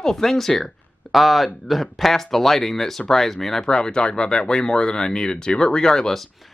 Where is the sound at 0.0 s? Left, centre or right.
Centre.